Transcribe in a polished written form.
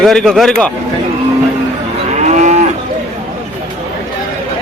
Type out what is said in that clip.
കയറിക്കോ കയറിക്കോ.